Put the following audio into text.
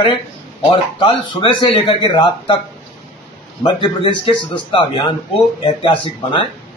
करें और कल सुबह से लेकर के रात तक मध्य प्रदेश के सदस्यता अभियान को ऐतिहासिक बनाएं।